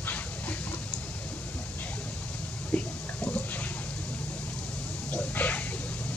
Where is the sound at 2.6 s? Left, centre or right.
Left.